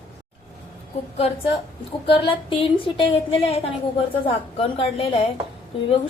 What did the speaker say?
कुकरला 3 शिट्या घेतलेल्या आहेत आणि कुकरचं झाकण काढलेलं आहे. तुम्ही बघू.